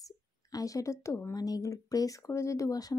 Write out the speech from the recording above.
Eyeshadow তো, মানে এগুলো প্রেস করে যদি বসানো।